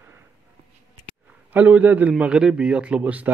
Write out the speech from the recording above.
الوداد المغربي يطلب.